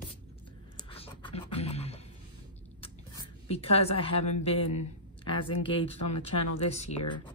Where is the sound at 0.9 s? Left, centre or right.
Centre.